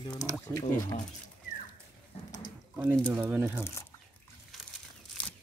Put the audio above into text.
অনেক দৌড়াবে না সব।